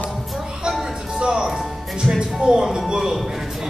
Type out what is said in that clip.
For hundreds of songs and transformed the world of entertainment.